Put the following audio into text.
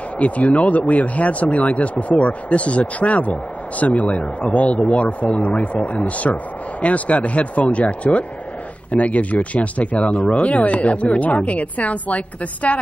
If you know that we have had something like this before, this is a travel simulator of all the waterfall and the rainfall and the surf. And it's got a headphone jack to it, and that gives you a chance to take that on the road. You know, we were talking, it sounds like the static.